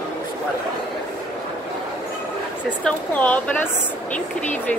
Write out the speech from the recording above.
Anos 40. Vocês estão com obras incríveis.